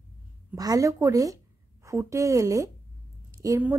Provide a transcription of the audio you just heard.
ভালো করে ফুটে গেলে এর মধ্যে।